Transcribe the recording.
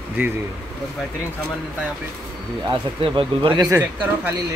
जी जी, बहुत बेहतरीन सामान मिलता है यहाँ पे। जी आ सकते हैं भाई गुलबर्गा से। चेक करो खाली।